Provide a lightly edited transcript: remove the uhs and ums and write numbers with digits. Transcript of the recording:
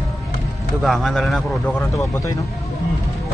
Dugangan na lang na krudo karon to babotoy, no?